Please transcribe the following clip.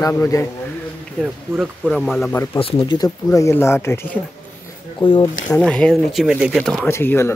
हो जाए, ठीक है ना। पूरा का पूरा माल हमारे पास मौजूद है, पूरा ये लाट है, ठीक है ना। कोई और दाना है नीचे मैं देख देता हूँ। अच्छा ये वाला।